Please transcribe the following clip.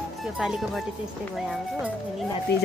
यो पालिको birthday चाहिँ यस्तै भयो हाम्रो। अनि।